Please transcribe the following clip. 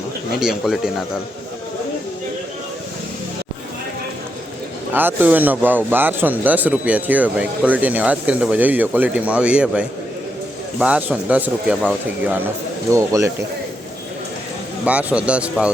Medium ક્વોલિટીના તલ. આ તુવેરનો ભાવ 1210 રૂપિયા થયો ભાઈ. ક્વોલિટીની વાત કરીએ તો ભાઈ જોઈ લો, ક્વોલિટીમાં આવી એ ભાઈ. 1210 રૂપિયા ભાવ થઈ ગયો આનો. જુઓ ક્વોલિટી, 1210 ભાવ.